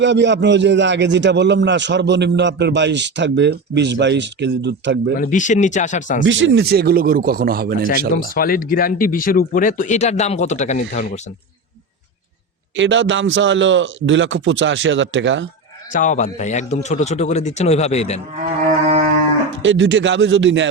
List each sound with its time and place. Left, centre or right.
0.0 s a man's voice: right
5.1 s speech: left
6.2 s speech: right
8.4 s speech: left
12.7 s a man's voice: right
15.9 s speech: left
18.7 s music: right
19.6 s a man's voice: right